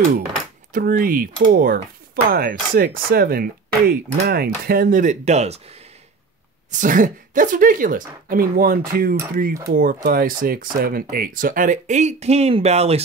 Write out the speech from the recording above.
2, 3, 4, 5, 6, 7, 8, 9, 10 that it does. So, that's ridiculous. I mean, 1, 2, 3, 4, 5, 6, 7, 8. So out of 18 ballast